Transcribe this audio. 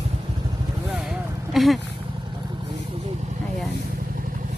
Ayan.